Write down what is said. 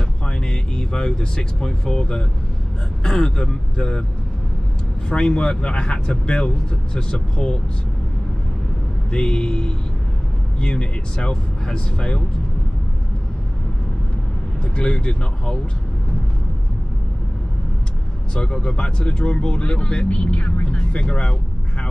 Pioneer Evo, the 6.4, the framework that I had to build to support the unit itself has failed. The glue did not hold. So I've got to go back to the drawing board a little bit and figure out how